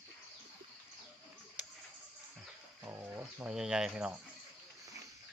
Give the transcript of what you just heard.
โอ้หน่วยใหญ่ๆพี่น้อง